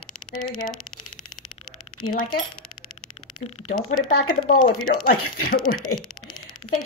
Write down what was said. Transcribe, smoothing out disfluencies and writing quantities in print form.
There you go. You like it? Don't put it back in the bowl if you don't like it that way. I think.